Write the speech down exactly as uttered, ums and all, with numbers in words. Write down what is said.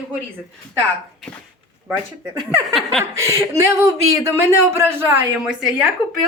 Його різати. Так, бачите? Не в обіду, ми не ображаємося. Я купила.